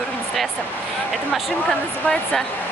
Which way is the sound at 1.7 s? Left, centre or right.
Centre.